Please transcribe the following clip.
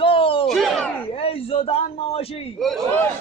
ای زودان مواشی۔